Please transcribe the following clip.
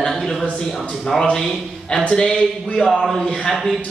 Nang University of Technology, and today we are really happy to